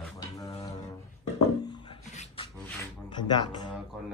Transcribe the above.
Thành Đạt. Con.